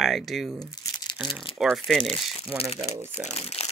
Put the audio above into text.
I do or finish one of those.